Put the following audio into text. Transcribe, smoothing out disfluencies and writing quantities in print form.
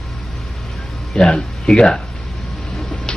Yan, higa.